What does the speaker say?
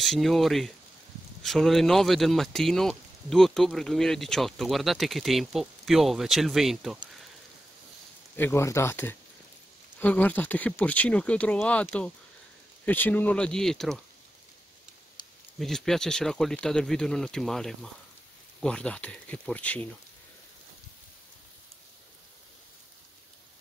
Signori, sono le 9 del mattino, 2 ottobre 2018, guardate che tempo, piove, c'è il vento. E guardate, guardate che porcino che ho trovato! E ce n'è uno là dietro. Mi dispiace se la qualità del video non è ottimale, ma guardate che porcino.